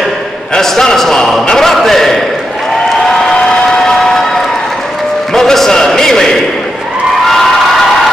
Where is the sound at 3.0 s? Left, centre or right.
Centre.